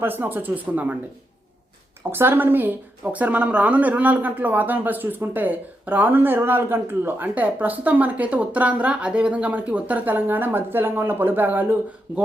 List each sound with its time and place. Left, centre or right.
0.0 s a woman's voice: right
2.0 s a woman's voice: right